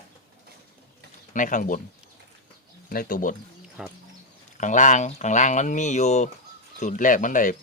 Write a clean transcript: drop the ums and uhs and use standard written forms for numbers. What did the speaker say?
ในข้างบน ในตัวบน ครับ ข้างล่างมันมีอยู่สูตรแรกมันได้